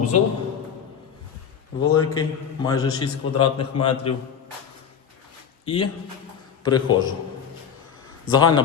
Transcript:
Санвузол великий, майже 6 квадратних метрів. І прихожу. Загальна